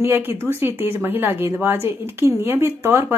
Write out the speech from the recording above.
दुनिया की दूसरी तेज महिला गेंदबाज। इनकी नियमित तौर पर।